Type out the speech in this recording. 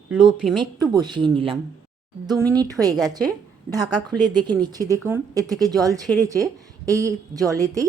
লো ফ্লেমে একটু বসিয়ে নিলাম। 2 মিনিট হয়ে গেছে, ঢাকা খুলে দেখে নিচ্ছি। দেখুন, এ থেকে জল ছেড়েছে। এই জলেতেই।